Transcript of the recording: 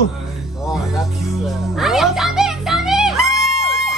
Oh, that's Ay, ang dami! Ang dami!